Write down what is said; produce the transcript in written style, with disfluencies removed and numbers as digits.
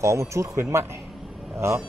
Có một chút khuyến mại. Đó.